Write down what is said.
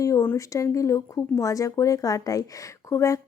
অনুষ্ঠানগুলো খুব মজা করে কাটাই। খুব।